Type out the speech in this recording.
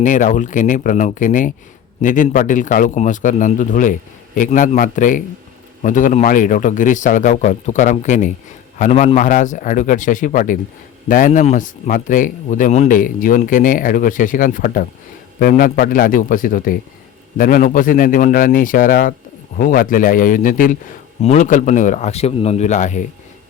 Rahul Kene, Pranav Kene, Nitin Patil, Kalu Kumaskar, Nandu Dhule, Eknath Mhatre, Madhukar Mali, doctor Girish Salgaonkar, Tukaram Kene, Hanuman Maharaj, advocate Shashi Patil, Dayanand Mhatre, Uday Munde, Jeevan Kene, advocate Shashikant Phatak, Premnath Patil आदी उपस्थित होते. दरम्यान उपस्थित नेते मंडळांनी शहरात होऊ घातलेल्या या योजनेतील मूळ कल्पनेवर आक्षेप नोंदविला आहे.